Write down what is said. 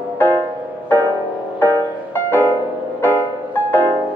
(no speech)